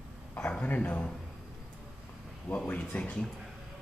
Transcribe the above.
I want to know, what were you thinking?